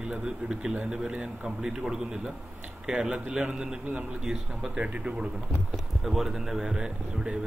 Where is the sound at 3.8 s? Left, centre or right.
Right.